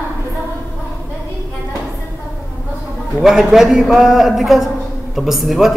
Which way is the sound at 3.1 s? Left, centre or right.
Centre.